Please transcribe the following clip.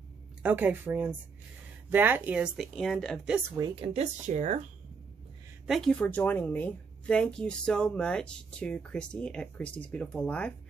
Okay, friends, that is the end of this week and this share. Thank you for joining me. Thank you so much to Christy at Christy's Beautiful Life.